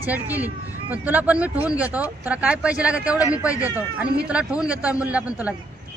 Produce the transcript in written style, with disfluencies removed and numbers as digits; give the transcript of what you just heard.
छेड केली, पण तुला पण मी ठेवून घेतो. तुला काय पैसे लागत तेवढं मी पैसे देतो आणि मी तुला ठेवून घेतो आणि मुलीला पण तुला.